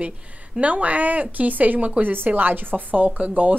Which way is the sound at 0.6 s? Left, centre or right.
Right.